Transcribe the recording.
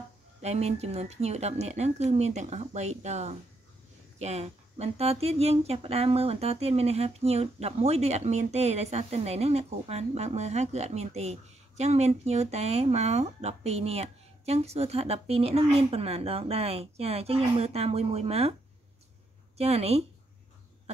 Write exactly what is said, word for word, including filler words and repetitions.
ដែលមានចំនួនភ្ញៀវដប់នាក់ហ្នឹងគឺមានទាំងអស់បីដង។ ចា បន្តទៀតយើងចាប់ផ្ដើមមើលបន្តទៀត មានន័យថាភ្ញៀវដប់មួយដូចអត់មានទេ ដោយសារទិន្នន័យហ្នឹងអ្នកគ្រូបានបើកមើលហើយគឺអត់មានទេ។ អញ្ចឹងមានភ្ញៀវតែមកដប់ពីរនាក់។ អញ្ចឹងសួរថាដប់ពីរនាក់ហ្នឹងមានប៉ុន្មានដងដែរ? ចា អញ្ចឹងយើងមើលតាមមួយមួយមក។ ចា នេះ។